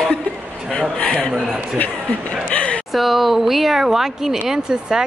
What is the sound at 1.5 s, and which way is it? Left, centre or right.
Speech, left.